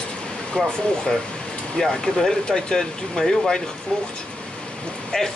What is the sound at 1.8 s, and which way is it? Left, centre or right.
Speech, left.